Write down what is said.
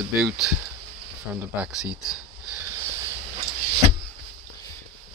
The boot from the back seat.